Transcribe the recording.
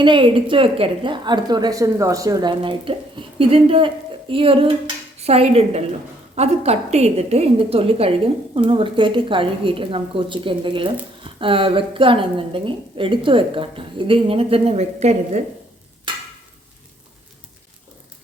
ഇങ്ങനെ എടുത്തു വെക്കരുത്, അടുത്ത പ്രാവശ്യം ദോശ ഇടാനായിട്ട്. ഇതിന്റെ ഈ ഒരു സൈഡ് ഉണ്ടല്ലോ, അത് കട്ട് ചെയ്തിട്ട് ഇതിന്റെ തൊലി കഴുകി ഒന്ന് വൃത്തിയായിട്ട് കഴുകിയിട്ട് നമുക്ക് ഉച്ചയ്ക്ക് എന്തെങ്കിലും വെക്കുകയാണെന്നുണ്ടെങ്കിൽ എടുത്തു വെക്കാം കേട്ടോ. ഇതിങ്ങനെ തന്നെ വെക്കരുത്.